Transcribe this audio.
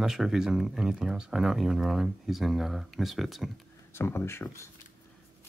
Not sure if he's in anything else. I know Iwan Rheon. He's in Misfits and some other shows.